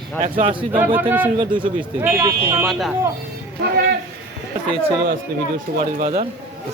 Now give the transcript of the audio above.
180-90 থেকে শুরু করে 220 থেকে। মাথা। এই ছিল আজকে ভিডিও সুপারির বাজার।